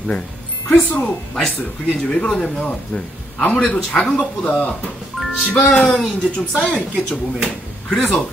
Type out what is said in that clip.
네. 클수록 맛있어요. 그게 이제 왜 그러냐면 네. 아무래도 작은 것보다 지방이 이제 좀 쌓여 있겠죠, 몸에. 그래서.